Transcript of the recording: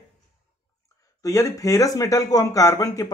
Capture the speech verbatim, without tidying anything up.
तो यदि ferrous metal को हम कार्बन के।